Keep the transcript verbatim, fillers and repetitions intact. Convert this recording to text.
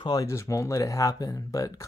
Probably just won't let it happen, but